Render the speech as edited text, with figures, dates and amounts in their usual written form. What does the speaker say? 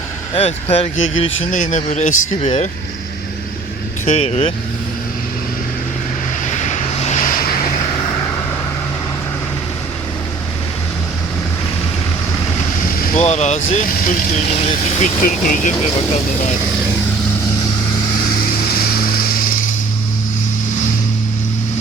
Evet, Perge girişinde yine böyle eski bir ev. Köy evi. Bu arazi Türkiye Cumhuriyeti Kültür Turizm ve Bakanlığı'na ait.